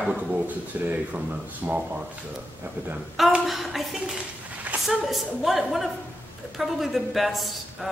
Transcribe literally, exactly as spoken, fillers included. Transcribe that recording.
Applicable to today from the smallpox uh, epidemic? Um, I think some one one of probably the best.